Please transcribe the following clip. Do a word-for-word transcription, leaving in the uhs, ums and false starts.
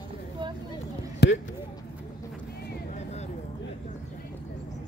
Sì.